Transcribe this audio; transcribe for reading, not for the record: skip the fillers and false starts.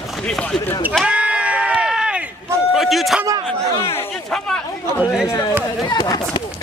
Hey! What you talking about? You talking about?